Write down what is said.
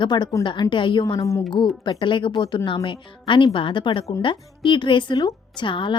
పడకుండా, అంటే అయ్యో మనం ముగ్గు పెట్టలేకపోతున్నామే అని బాధపడకుండా ఈ ట్రేసులు చాలా.